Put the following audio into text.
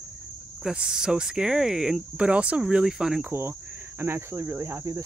That's so scary, but also really fun and cool. I'm actually really happy this